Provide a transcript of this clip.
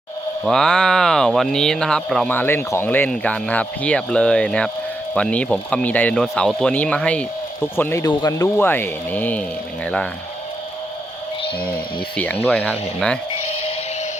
ว้าววันนี้นะครับเรามาเล่นของเล่นกันนะครับ เพียบเลยนะครับ วันนี้ผมก็มีไดโนเสาร์ตัวนี้มาให้ทุกคนได้ดูกันด้วย นี่เป็นไงล่ะ นี่มีเสียงด้วยนะครับเห็นไหม